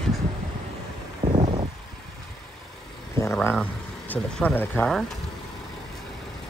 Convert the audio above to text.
Pan around to the front of the car.